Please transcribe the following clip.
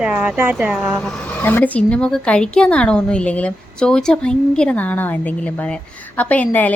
ടാറ്റാ. നമ്മുടെ ചിന്നുമൊക്കെ കഴിക്കാൻ നാണമൊന്നും ഇല്ലെങ്കിലും ചോദിച്ചാൽ ഭയങ്കര നാണമാണ് എന്തെങ്കിലും പറയാൻ. അപ്പോൾ എന്തായാലും.